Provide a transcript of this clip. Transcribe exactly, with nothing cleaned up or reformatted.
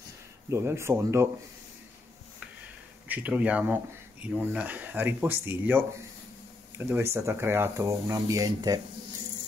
Dove al fondo ci troviamo in un ripostiglio dove è stato creato un ambiente.